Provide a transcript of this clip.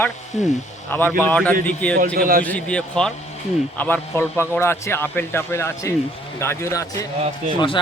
হুম। আবার 12টার দিকে হচ্ছে গিয়ে ভুসি দিয়ে খড়, আবার ফল পাকড় আছে, আপেল টাপেল আছে, গাজর আছে, শসা।